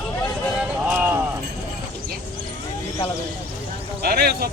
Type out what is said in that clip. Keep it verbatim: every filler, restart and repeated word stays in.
अरे.